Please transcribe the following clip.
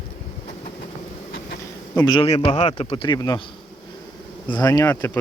Ну, бджоли багато, потрібно зганяти.